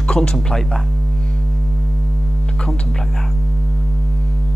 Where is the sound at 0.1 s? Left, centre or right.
Centre.